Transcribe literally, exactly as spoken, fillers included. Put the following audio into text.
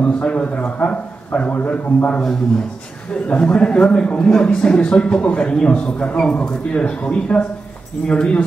Cuando salgo de trabajar para volver con barba el lunes. Las mujeres que duermen conmigo dicen que soy poco cariñoso, que ronco, que tiro las cobijas y me olvido.